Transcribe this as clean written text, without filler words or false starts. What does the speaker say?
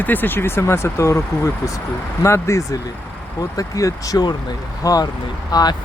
2018 року випуску на дизелі. От такий от чорний, гарний,